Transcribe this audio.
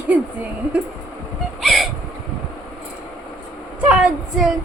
Ching. Cha ching.